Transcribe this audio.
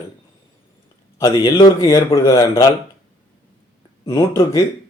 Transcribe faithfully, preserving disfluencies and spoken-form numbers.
அது எல்லோருக்கும் ஏற்படுகிறதா என்றால் நூற்றுக்கு.